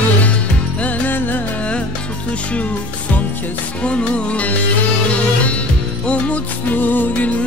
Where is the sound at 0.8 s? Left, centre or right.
Left.